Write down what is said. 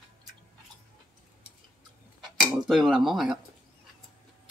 Đầu tiên là món này đó.